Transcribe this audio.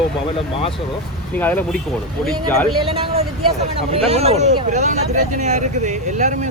இல்லை மாசமோ நீங்கள் அதில் முடிக்கணும். முடிச்சால் அப்படிதான் கொண்டு போகணும். பிரதான பிரச்சனையா இருக்குது. எல்லாருமே.